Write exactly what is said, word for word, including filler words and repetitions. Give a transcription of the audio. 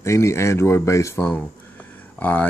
any Android-based phone. All right.